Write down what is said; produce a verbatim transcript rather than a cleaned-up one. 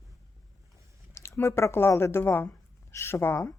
Ми проклали два шва.